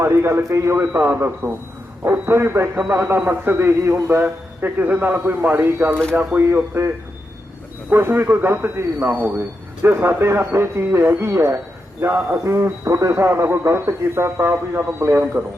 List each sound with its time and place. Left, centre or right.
0.0 s a man's voice: right
11.5 s a sound: right
12.4 s a man's voice: right